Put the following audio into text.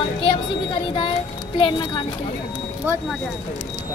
KFC भी खरीदा है प्लेन में खाने के लिए, बहुत मज़ा आया।